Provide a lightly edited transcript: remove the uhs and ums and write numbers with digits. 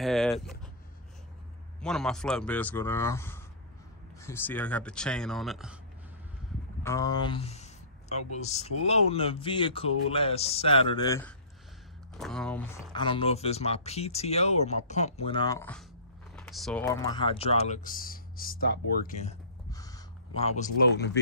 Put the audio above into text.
Had one of my flatbeds go down. You see I got the chain on it. I was loading the vehicle last Saturday. I don't know if it's my PTO or my pump went out, so all my hydraulics stopped working while I was loading the vehicle.